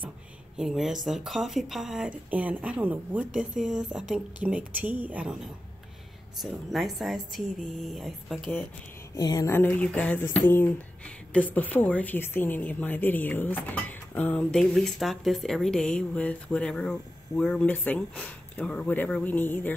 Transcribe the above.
Anyway, there's a coffee pot, and I don't know what this is. I think you make tea. I don't know. So nice size TV, ice bucket. And I know you guys have seen this before if you've seen any of my videos. They restock this every day with whatever we're missing or whatever we need.